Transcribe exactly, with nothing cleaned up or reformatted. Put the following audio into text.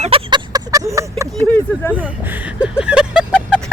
কি হয়েছে জানো?